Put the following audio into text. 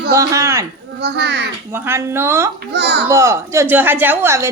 વહાણ. વહાણ. વહાણનો વ. જો જહાજ આવું આવે.